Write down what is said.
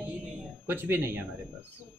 कुछ भी नहीं है हमारे पास।